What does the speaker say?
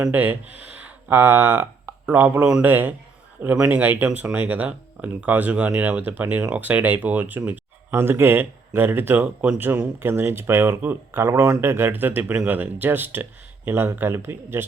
అంటే ఆ లోపల ఉండే రిమైనింగ్ ఐటమ్స్ ఉన్నాయి కదా, కాజు కానీ లేకపోతే పన్నీర్ ఒక సైడ్ అయిపోవచ్చు మీకు. అందుకే గరిటెతో కొంచెం కింద నుంచి పై వరకు కలపడం అంటే గరిటెతో తిప్పడం కాదు, జస్ట్ ఇలాగ కలిపి జస్ట్.